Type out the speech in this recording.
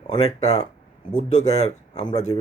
অনেকটা বুদ্ধগয়ার আমরা যে।